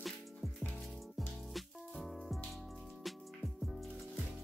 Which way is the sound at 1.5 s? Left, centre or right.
Centre.